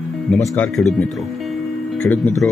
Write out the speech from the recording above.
નમસ્કાર ખેડૂત મિત્રો. ખેડૂત મિત્રો.